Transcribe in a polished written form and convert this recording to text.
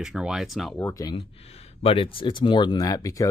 Why it's not working, but it's more than that, because